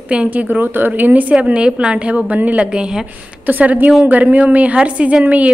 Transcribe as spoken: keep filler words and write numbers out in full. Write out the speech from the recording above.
इनकी ग्रोथ और इन्हीं से अब नए प्लांट है वो बनने लग गए हैं। तो सर्दियों गर्मियों में हर सीजन में ये।